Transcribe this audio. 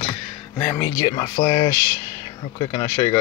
Let me get my flash real quick and I'll show you guys.